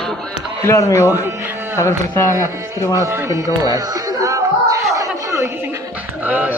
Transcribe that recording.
Gila Mio. Sampeyan bersama terima bikin kelas. Aku lho iki sing. Iya.